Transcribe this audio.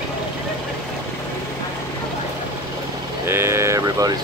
Everybody's